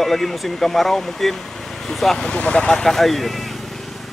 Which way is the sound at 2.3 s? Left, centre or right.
Left.